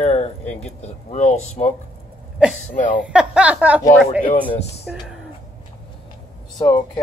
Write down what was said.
And get the real smoke smell while we're doing this. So, okay.